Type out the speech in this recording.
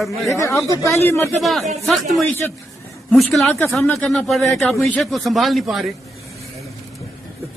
लेकिन आपको पहली मर्तबा सख्त मईशत मुश्किलात का सामना करना पड़ रहा है कि आप मईशत को संभाल नहीं पा रहे।